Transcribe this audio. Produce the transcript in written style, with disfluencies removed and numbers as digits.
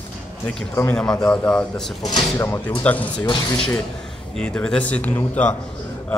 Nekim promjenama da se fokusiramo te utakmice još više i 90 minuta.